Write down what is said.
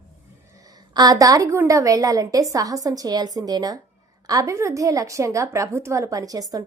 ఆ దారి గుండా వెళ్లాలంటే సాహసం చేయాల్సిందేనా? అభివృద్ధే లక్ష్యంగా ప్రభుత్వాలు పనిచేస్తుంటాయి.